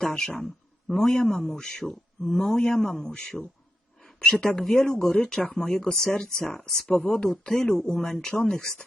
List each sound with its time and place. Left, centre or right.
0.0 s speech: centre